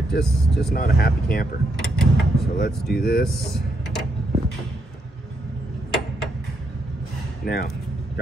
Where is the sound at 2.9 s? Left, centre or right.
Left.